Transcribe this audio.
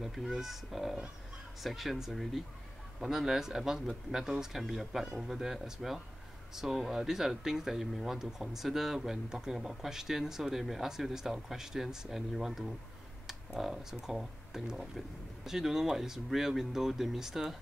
The previous sections already, but nonetheless, advanced metals can be applied over there as well. So these are the things that you may want to consider when talking about questions. So they may ask you this type of questions and you want to so-called take note of it. Actually, don't know what is rear window demister.